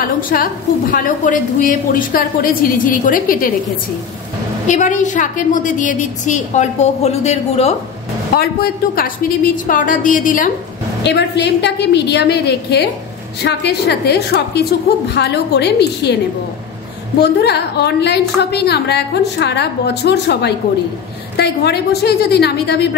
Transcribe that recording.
পালং শাক খুব ভালো করে ধুয়ে পরিষ্কার করে ঝিরিঝিরি করে কেটে রেখেছি। এবার এই শাকের মধ্যে দিয়ে দিচ্ছি অল্প হলুদের গুঁড়ো, অল্প একটু কাশ্মীরি মির্চ পাউডার দিয়ে দিলাম। এবার ফ্লেমটাকে মিডিয়ামে রেখে শাকের সাথে সব কিছু খুব ভালো করে মিশিয়ে নেব। বন্ধুরা, অনলাইন শপিং আমরা এখন সারা বছর সবাই করি, তাই ঘরে বসেই যদি নামি দামি